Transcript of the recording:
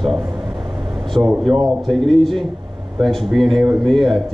Stuff. So you all take it easy. Thanks for being here with me at